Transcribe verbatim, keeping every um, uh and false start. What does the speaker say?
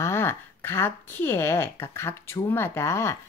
아, 각 키에, 그러니까 각 조마다.